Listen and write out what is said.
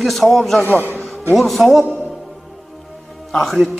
Сауап жазылады. Ол сауап ақыретке.